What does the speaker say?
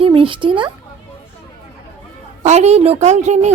মিষ্টি না? আর এই লোকাল ট্রেনে।